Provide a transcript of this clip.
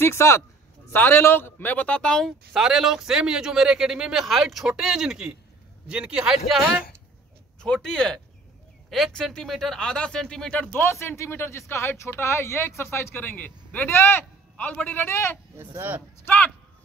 के साथ सारे लोग, मैं बताता हूं, सारे लोग सेम। ये जो मेरे एकेडमी में हाइट छोटे हैं, जिनकी हाइट क्या है, छोटी है, 1 सेंटीमीटर, आधा सेंटीमीटर, 2 सेंटीमीटर जिसका हाइट छोटा है, ये एक्सरसाइज करेंगे। रेडी है? All body ready? Yes sir. Start.